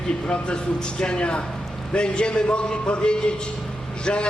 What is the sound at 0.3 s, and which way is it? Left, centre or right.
A man's voice, left.